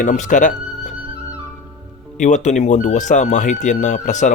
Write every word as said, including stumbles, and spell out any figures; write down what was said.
ನಮಸ್ಕಾರ. ಇವತ್ತು ನಿಮಗೊಂದು ಹೊಸ ಮಾಹಿತಿಯನ್ನು ಪ್ರಸಾರ.